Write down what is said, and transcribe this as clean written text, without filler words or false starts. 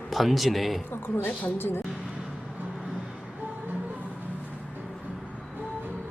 반지네. 아, 그러네. 반지네.